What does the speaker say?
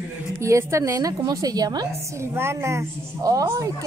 ¿Y esta nena cómo se llama? Silvana. ¡Ay, qué